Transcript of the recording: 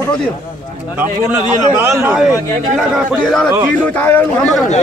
සම්පූර්ණ තියෙන බලන්න. ශ්‍රී ලංකා කොඩිය දාලා තීන්දුව තායනු හැම කරන්නේ.